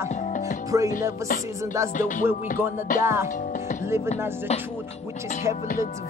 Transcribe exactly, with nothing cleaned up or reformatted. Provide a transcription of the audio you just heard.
Praying every season, that's the way we gonna die. Living as the truth, which is heavenly.